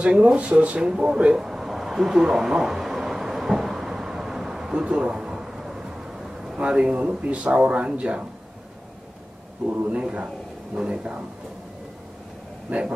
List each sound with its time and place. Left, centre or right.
0.0 s a sound: right
6.6 s speech: centre
9.8 s speech: right
12.6 s speech: right